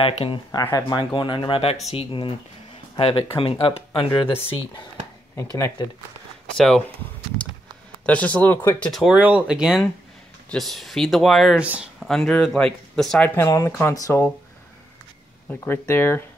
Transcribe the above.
And I have mine going under my back seat, and then I have it coming up under the seat and connected. So that's just a little quick tutorial. Again, just feed the wires under like the side panel on the console, like right there.